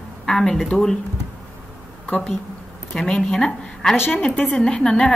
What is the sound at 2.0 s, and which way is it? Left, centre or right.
Speech, left.